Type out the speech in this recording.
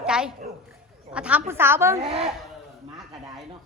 ใจ เอาถามผู้สาวเบิ่ง หมากระไดเนาะ